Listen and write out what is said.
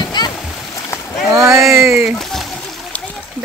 ओए।